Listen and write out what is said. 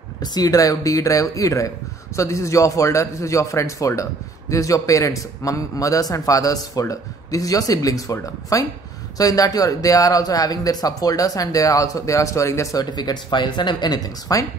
C drive, D drive, E drive. So this is your folder, this is your friend's folder, this is your parents, mothers and fathers folder, this is your siblings folder. Fine. So in that they are also having their subfolders, and they are storing their certificates, files and anything. Fine.